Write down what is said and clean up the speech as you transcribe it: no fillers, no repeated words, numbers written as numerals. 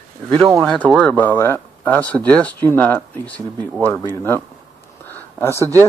If you don't want to have to worry about that, I suggest you not, you see the water beating up. I suggest